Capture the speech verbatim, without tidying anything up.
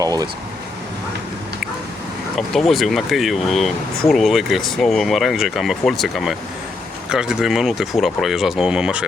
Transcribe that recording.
Автовозів на Київ, фур великих з новими ренджиками, фольциками. Кожні дві минути фура проїжджає з новими машинами.